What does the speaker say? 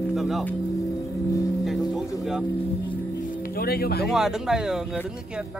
Đầm đâu? Chạy xuống chỗ sự kìa. Vô đây, vô. Đúng rồi, đứng đây rồi, người đứng cái kia.